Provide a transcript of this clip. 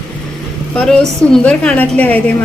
फार सुंदर कानातले आहेत हे.